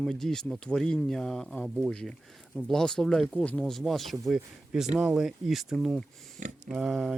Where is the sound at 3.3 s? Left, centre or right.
Left.